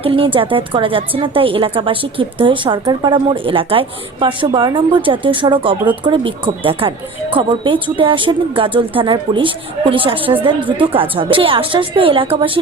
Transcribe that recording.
নিয়ে যাতায়াত করা যাচ্ছে না, তাই এলাকাবাসী ক্ষিপ্ত হয়ে সরকারপাড়া মোড় এলাকায় 512 নম্বর জাতীয় সড়ক অবরোধ করে বিক্ষোভ দেখান। খবর পেয়ে ছুটে আসেন গাজোল থানার পুলিশ। পুলিশ আশ্বাস দেন দ্রুত কাজ হবে। সেই আশ্বাস পেয়ে এলাকাবাসী।